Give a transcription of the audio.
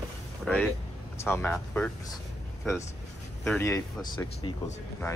Right? That's how math works. Because 38 plus 60 equals 90.